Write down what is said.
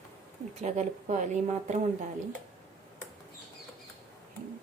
ఇట్లా కలుపుకోవాలి, మాత్రం ఉండాలి.